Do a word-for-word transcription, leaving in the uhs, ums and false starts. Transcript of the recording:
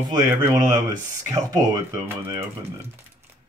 Hopefully everyone will have a scalpel with them when they open this.